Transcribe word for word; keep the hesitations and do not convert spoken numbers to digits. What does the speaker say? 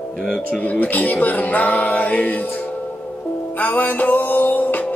Yeah, to keep the night. Now I know.